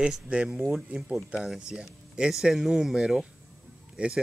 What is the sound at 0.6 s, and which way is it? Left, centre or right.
Speech, centre.